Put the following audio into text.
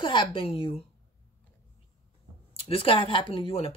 Could have been you. This could have happened to you in the